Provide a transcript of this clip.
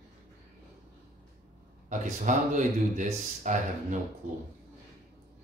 Okay, so how do I do this? I have no clue.